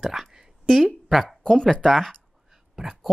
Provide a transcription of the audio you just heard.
E, para completar,